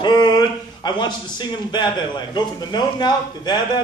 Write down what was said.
Good. I want you to sing in that, that land. Go from the no now to that, that.